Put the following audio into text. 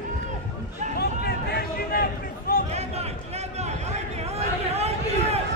Gledaj, gledaj, ajde, ajde, ajde!